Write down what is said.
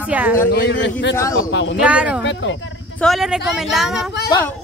Honor y respeto, papá, honor y respeto. Solo les recomendamos.